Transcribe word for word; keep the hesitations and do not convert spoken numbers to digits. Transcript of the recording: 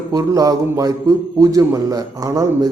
பொருள் ஆகும் வாய்ப்பு பூஜ்ஜியம் அல்ல, ஆனால்.